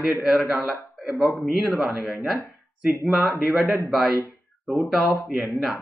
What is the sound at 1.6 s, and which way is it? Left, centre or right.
Speech, centre.